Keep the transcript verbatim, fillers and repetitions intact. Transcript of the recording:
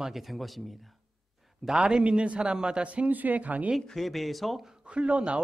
된 것입니다. 나를 믿는 사람마다 생수의 강이 그의 배에서 흘러나올.